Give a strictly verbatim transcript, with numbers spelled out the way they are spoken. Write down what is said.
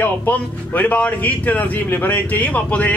ഒപ്പം ഒരുപാട് ഹീറ്റ് എനർജിയും ലിബറേറ്റ് ചെയ്യും. അപ്പോൾ.